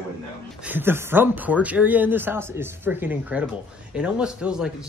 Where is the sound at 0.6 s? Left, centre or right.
Centre.